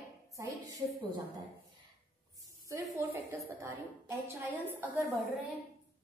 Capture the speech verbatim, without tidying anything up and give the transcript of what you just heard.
Side shift हो जाता है। फिर फोर फैक्टर्स बता रही हूँ। एच आयंस अगर बढ़ रहे हैं।